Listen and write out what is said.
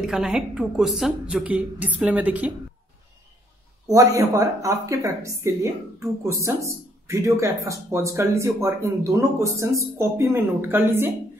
दिखाना है 2 क्वेश्चन जो कि डिस्प्ले में देखिए। और यहाँ पर आपके प्रैक्टिस के लिए 2 क्वेश्चंस, वीडियो को at first pause कर लीजिए और इन दोनों क्वेश्चंस कॉपी में नोट कर लीजिए।